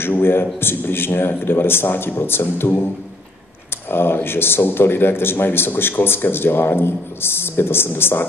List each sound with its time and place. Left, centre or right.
0.0 s speech: left
3.9 s speech: left